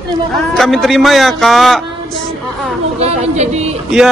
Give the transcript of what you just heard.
Kami terima ya, Kak. Semoga menjadi Iya.